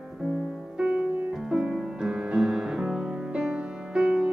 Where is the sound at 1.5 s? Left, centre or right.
Centre.